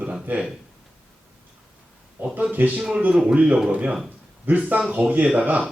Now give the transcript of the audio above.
한테 어떤 게시물들을 올리려고 그러면 늘상 거기에다가.